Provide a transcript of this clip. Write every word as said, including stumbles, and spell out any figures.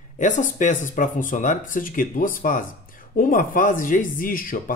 Essas peças para funcionar precisam de quê? Duas fases. Uma fase já existe, ó,